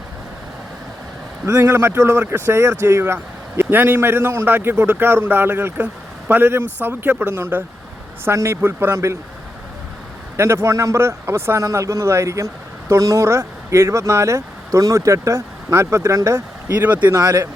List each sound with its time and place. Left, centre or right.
1.5 s a man's voice: right
3.7 s a man's voice: right
10.3 s speech: right
16.8 s speech: right
17.2 s speech: right